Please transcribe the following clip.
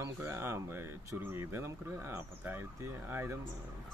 നമുക്ക് ചുരുങ്ങിയത് നമുക്കൊരു 10,000 1000.